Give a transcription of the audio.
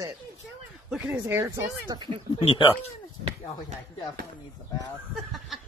Look at his hair, it's all stuck in. Yeah. Oh yeah, he definitely needs a bath.